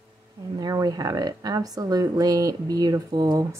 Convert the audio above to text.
And there we have it. Absolutely beautiful.